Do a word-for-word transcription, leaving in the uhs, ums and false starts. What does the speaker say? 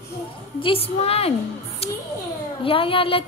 This one. Yeah, yeah, let.